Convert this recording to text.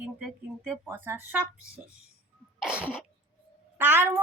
কিনতে কিনতে পয়সা সব শেষ। তার।